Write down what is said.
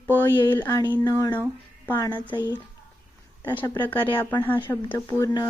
प येईल आणि न ण बाणाचा येईल. तर अशा प्रकारे आपण हा शब्द पूर्ण.